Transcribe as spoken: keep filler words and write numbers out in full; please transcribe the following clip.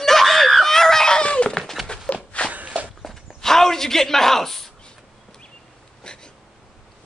How did you get in my house?